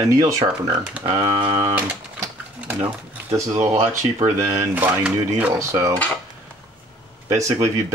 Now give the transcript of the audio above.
A needle sharpener. You know, this is a lot cheaper than buying new needles. So basically, if you